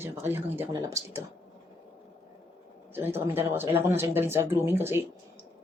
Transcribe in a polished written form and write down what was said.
Siya pakali hanggang hindi ako lalabas dito. So, dito kami dalawa. So, kailangan ko na siyang dalhin sa grooming kasi.